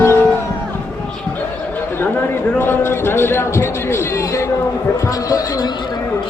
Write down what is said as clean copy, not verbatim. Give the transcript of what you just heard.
나날이 늘어가는 자유대학 행진, 이재명 재판 촉구 행진에.